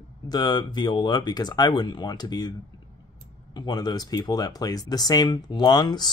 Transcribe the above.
the viola, because I wouldn't want to be one of those people that plays the same long,